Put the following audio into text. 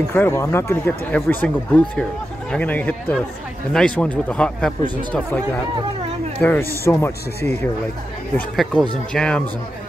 Incredible. I'm not going to get to every single booth here. I'm going to hit the nice ones with the hot peppers and stuff like that, but there's so much to see here. Like there's pickles and jams and